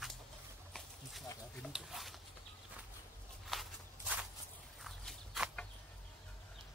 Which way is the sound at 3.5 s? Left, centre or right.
Centre.